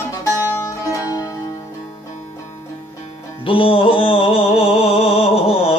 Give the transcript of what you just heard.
Dilo.